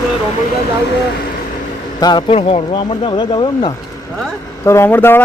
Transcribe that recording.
રોમણદા જાવું. તાર પણ રોમણદા બધા જાવ એમ ને? હા. તો રોમણદા વાળા.